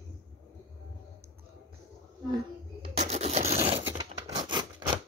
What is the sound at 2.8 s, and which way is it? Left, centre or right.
Scratch, right.